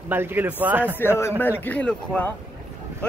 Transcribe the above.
Malgré le froid. Ça, c'est malgré le froid.